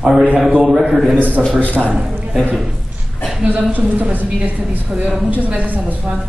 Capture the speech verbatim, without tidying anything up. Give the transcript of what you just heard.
Already have a gold record, and this is our first time. Thank you. Nos da mucho gusto recibir este disco de oro. Muchas gracias a los fans.